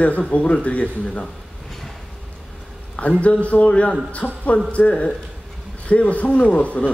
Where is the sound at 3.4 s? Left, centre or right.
Left.